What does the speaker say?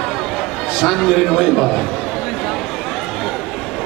Sangre nueva.